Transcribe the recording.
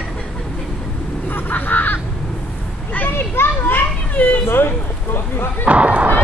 Ik ben niet bang hoor. Nee, dat niet.